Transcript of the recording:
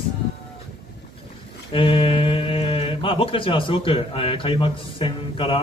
まあ、僕たちはすごく、開幕戦から。